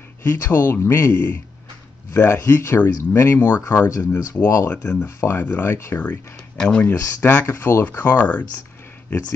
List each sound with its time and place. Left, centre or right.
0.3 s speech: left
6.5 s speech: centre
6.8 s speech: left